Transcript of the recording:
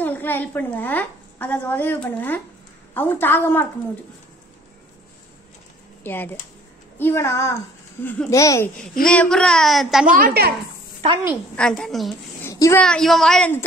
உங்களுக்குலாம் ஹெல்ப் பண்ணுவேன், அதாவது உதவி பண்ணுவேன் அவங்க தாகமாக இருக்கும் போது. யாரு? இவனா? டேய், இவன் எப்படிடா தண்ணி குடிப்பான்? தண்ணி. ஆ, தண்ணி. இவன் வாயில இருந்து.